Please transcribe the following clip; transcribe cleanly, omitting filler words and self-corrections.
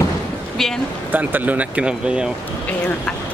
Bien. Tantas lunas que nos veíamos.